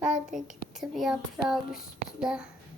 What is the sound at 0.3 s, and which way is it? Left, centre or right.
Speech, right.